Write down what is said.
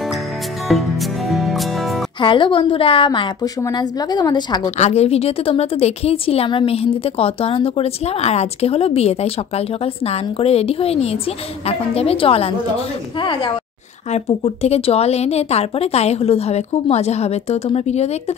Hello বন্ধুরা, মায়াপুর সুমনাস ব্লগে তোমাদের স্বাগত। আগের ভিডিওতে তোমরা তো দেখেইছিলে আমরা মেহেন্দিতে কত আনন্দ করেছিলাম, আর আজকে হলো বিয়ে, তাই সকাল সকাল স্নান করে রেডি হয়ে নিয়েছি। এখন যাবে জল আনতে। হ্যাঁ যাবো। আর পুকুর থেকে জল এনে তারপরে গায়ে হলুদ হবে, খুব মজা হবে। তো তোমরা ভিডিও দেখতে।